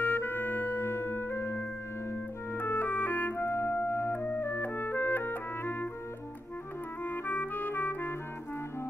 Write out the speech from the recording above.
(no speech)